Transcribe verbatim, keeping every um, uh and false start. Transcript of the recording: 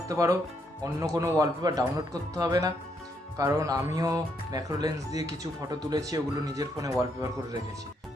করতে পারো, অন্য কোনো ওয়ালপেপার ডাউনলোড করতে হবে না, কারণ আমিও ম্যাক্রো লেন্স দিয়ে কিছু ফটো তুলেছি, ওগুলো নিজের ফোনে ওয়ালপেপার করে রেখেছি।